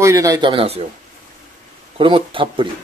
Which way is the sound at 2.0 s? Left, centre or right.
Right.